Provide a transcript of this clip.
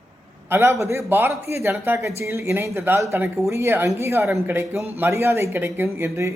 அதாவது பாரதிய ஜனதா கட்சியில் இணைந்ததால் தனக்கு உரிய அங்கீகாரம் கிடைக்கும், மரியாதை கிடைக்கும் என்று